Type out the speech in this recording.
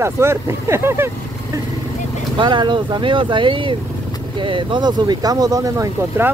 La suerte. Para los amigos ahí que no nos ubicamos donde nos encontramos.